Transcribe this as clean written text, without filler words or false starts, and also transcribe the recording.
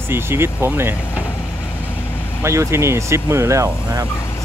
สี่ชีวิตผมเนี่ย มาอยู่ที่นี่10 มื้อแล้วนะครับ